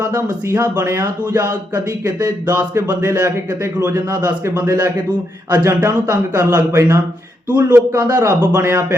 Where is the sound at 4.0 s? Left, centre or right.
Right.